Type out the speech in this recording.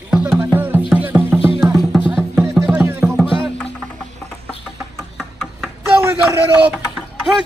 Si gusta pasar a recibir la medicina, a recibir este baño de copal. ¡Ya, guerrero!